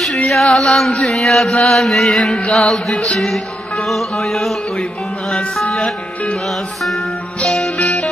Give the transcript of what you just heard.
Şu yalan dünyada neyim kaldı ki? Oy oy, bu nasıl yer, bu nasıl?